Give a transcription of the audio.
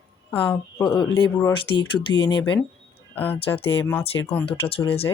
লেবু রস দিয়ে একটু ধুয়ে নেবেন, যাতে মাছের গন্ধটা চলে যায়।